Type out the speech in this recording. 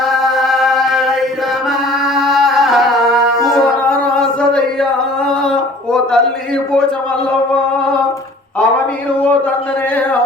ఓ నానా సదయ్యా, ఓ తల్లి పోచమల్లవ్వా, అవ నేను ఓ తన్ననే.